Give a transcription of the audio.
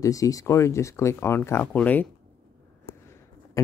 The z-score, you just click on calculate. And